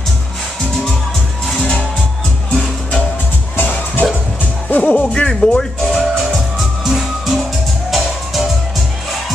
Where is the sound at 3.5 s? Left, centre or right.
Left.